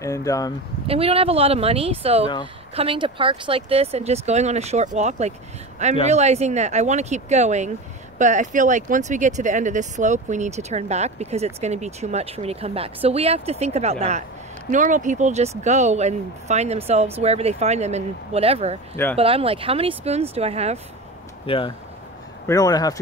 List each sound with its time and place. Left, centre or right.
0.0 s speech: centre
0.8 s speech: right
21.5 s speech: left